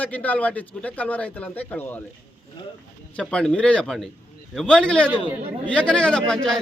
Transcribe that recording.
Quintal పట్టించుకుంటే కనుమ రైతులంతా ఇక్కడ పోవాలి. చెప్పండి, మీరే చెప్పండి. ఎవ్వరికి లేదు, ఇయ్యకనే కదా పంచాయతీ.